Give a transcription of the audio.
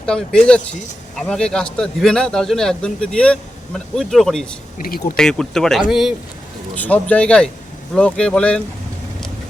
আমি পেয়ে যাচ্ছি, আমাকে কাজটা দিবে না, তার জন্য একজনকে দিয়ে মানে উইথড্র করিয়েছি। এটা কি করতে করতে পারে? আমি সব জায়গায় ব্লকে বলেন।